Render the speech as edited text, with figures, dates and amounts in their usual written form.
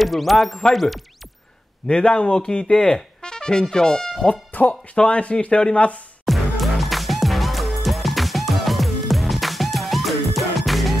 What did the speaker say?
Mark 5、値段を聞いて店長ほっと一安心しております。